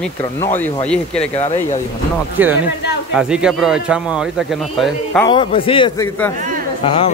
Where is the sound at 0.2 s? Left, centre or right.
Centre.